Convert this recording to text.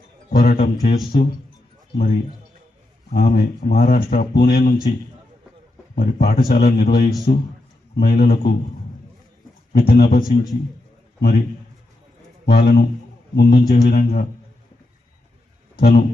పోరాటం చేస్తూ మరి ఆమె మహారాష్ట్ర పూణే నుంచి మరి పాఠశాలను నిర్వహిస్తూ మహిళలకు విద్యను అభ్యసించి మరి వాళ్ళను ముందుంచే విధంగా తను.